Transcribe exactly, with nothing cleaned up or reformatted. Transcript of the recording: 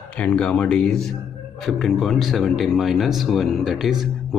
and gamma d is fifteen point one seven minus one, that is.